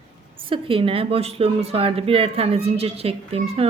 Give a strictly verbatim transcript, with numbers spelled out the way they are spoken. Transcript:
Sık iğne boşluğumuz vardı. Birer tane zincir çektiğim. Hemen.